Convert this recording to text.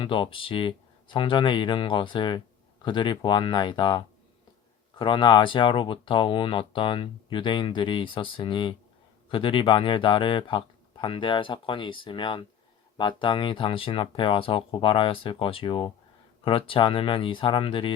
없이 성전에 이른 것을 그들이 보았나이다. 그러나 아시아로부터 온 어떤 유대인들이 있었으니 그들이 만일 나를 반대할 사건이 있으면 마땅히 당신 앞에 와서 고발하였을 것이요, 그렇지 않으면 이 사람들이.